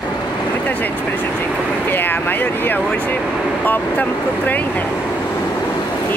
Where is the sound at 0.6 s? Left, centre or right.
Left.